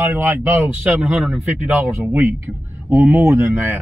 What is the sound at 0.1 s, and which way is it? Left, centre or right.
Speech, right.